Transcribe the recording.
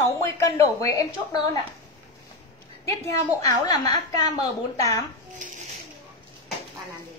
60 cân đổ về em chốt đơn ạ. Tiếp theo mẫu áo là mã KM48.